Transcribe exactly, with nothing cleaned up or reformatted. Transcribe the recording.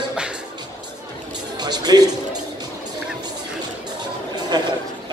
Alsjeblieft.